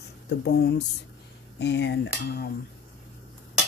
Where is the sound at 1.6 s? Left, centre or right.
Left.